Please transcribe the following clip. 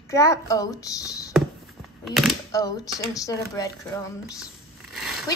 Grab oats. We use oats instead of breadcrumbs. We